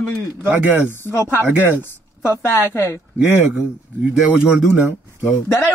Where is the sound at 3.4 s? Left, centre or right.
Right.